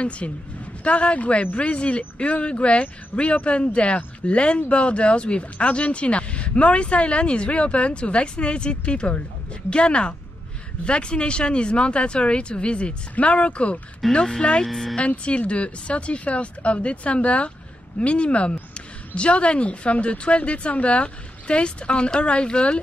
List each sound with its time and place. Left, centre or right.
0.0 s speech: left
14.1 s speech: centre
14.6 s speech: centre
15.0 s speech: left